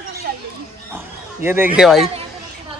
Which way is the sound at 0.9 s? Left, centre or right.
Centre.